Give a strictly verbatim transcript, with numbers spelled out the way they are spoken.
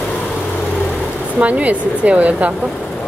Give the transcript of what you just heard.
Smanjuje se ceo, je li tako?